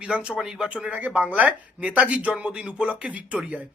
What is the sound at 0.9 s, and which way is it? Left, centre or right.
Speech, right.